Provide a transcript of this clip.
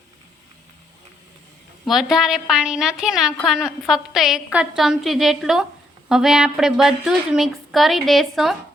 વધારે પાણી નથી નાખવાનું, ફક્ત એક જ ચમચી જેટલું. હવે આપણે બધું જ મિક્સ કરી દઈશું.